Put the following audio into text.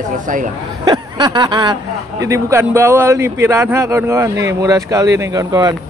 Selesai lah. Ini bukan bawal nih, piranha kawan-kawan nih, murah sekali nih kawan-kawan.